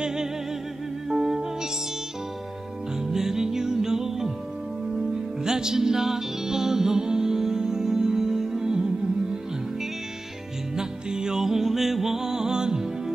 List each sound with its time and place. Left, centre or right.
0.0 s a sound: centre
1.0 s music: centre
3.0 s music: centre
5.4 s music: right
10.8 s music: right